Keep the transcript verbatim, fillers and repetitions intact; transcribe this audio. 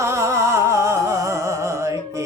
কে।